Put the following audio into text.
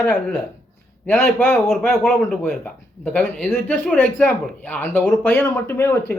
இல்லை. ஏன்னா இப்போ ஒரு பையன் கொலை பண்ணிட்டு போயிருக்கான். இந்த கவின், இது ஜஸ்ட் ஒரு எக்ஸாம்பிள். அந்த ஒரு பையனை மட்டுமே வச்சு.